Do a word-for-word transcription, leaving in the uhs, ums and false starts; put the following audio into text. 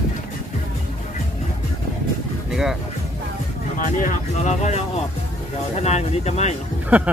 นี่ก็ ประมาณนี้ครับแล้วเราก็จะออกเดี๋ยวถ้านานกว่านี้จะไหม้